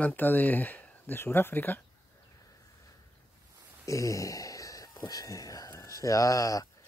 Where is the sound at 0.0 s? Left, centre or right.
Left.